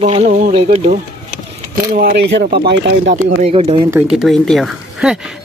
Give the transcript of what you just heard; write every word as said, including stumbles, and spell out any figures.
Ano, record oh. Yan mga racer, oh, papakita ko yung dati yung record oh, yung twenty twenty oh.